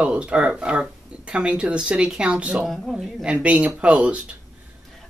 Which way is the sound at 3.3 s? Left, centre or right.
Centre.